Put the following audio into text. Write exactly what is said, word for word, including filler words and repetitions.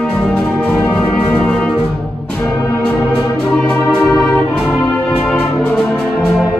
(no speech)